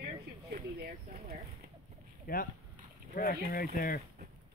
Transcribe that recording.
Parachute should be there somewhere. Yeah, tracking right there.